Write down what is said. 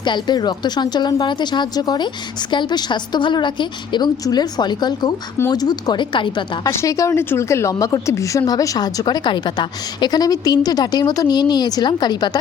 স্ক্যাল্পের রক্ত সঞ্চালন বাড়াতে সাহায্য করে, স্ক্যাল্পের স্বাস্থ্য ভালো রাখে এবং চুলের ফলিকলকেও মজবুত করে কারি পাতা। আর সেই কারণে চুলকে লম্বা করতে ভীষণভাবে সাহায্য করে কারি পাতা। এখানে আমি 3টে ডাঁটির মতো নিয়ে নিয়েছিলাম কারি পাতা।